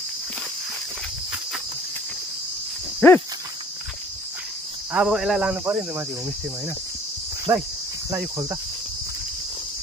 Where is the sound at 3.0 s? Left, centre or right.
Centre.